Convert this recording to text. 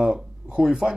Хоу Ифань.